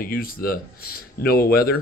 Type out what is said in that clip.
Use the NOAA weather.